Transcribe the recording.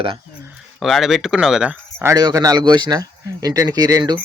కదా, ఒక ఆడ పెట్టుకున్నావు కదా, ఆడ ఒక 4 కోసిన, ఇంటికి 2.